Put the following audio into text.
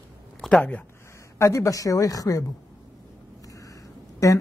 قوتابیان ئەدی بە شێوەی خوێ بوو.